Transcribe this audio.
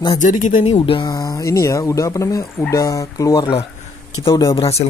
Nah, jadi kita ini udah ini ya, udah apa namanya? Udah keluar lah. Kita udah berhasil.